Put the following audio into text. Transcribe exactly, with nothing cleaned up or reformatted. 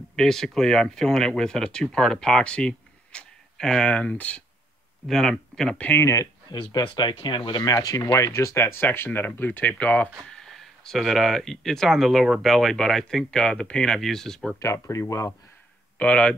Basically, I'm filling it with a two-part epoxy, and then I'm gonna paint it as best I can with a matching white, just that section that I blue taped off, so that uh, it's on the lower belly, but I think uh, the paint I've used has worked out pretty well. But uh,